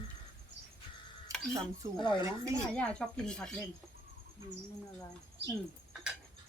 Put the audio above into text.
ซัมซุง อร่อยนะแม่ย่าชอบกินผักเล่น มันอร่อย อืม